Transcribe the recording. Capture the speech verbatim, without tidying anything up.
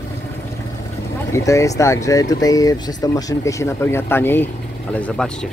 I to jest tak, że tutaj przez tą maszynkę się napełnia taniej, ale zobaczcie.